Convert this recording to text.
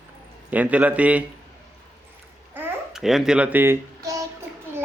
ಏನು ತಿಲತಿ? ಏನು ತಿಲತಿ? ಕೇಕ್.